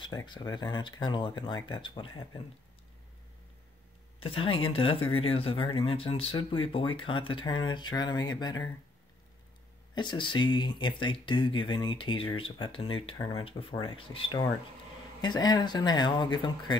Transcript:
Aspects of it, and it's kind of looking like that's what happened. To tie into other videos I've already mentioned, should we boycott the tournament to try to make it better? Let's just see if they do give any teasers about the new tournaments before it actually starts. As of now, I'll give them credit.